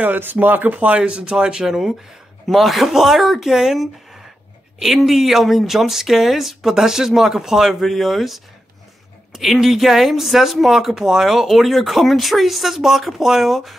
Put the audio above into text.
It's Markiplier's entire channel. Markiplier again. Indie, I mean jump scares, but that's just Markiplier videos. Indie games, that's Markiplier. Audio commentaries, that's Markiplier.